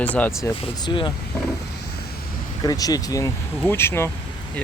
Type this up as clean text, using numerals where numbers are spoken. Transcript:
Сигналізація працює. Кричить він гучно.